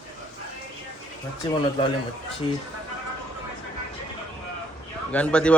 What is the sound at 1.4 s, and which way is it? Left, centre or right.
Speech, centre.